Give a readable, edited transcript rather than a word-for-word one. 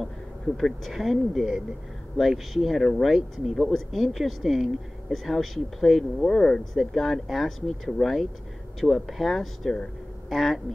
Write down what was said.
Who pretended like she had a right to me. But what was interesting is how she played words that God asked me to write to a pastor at me.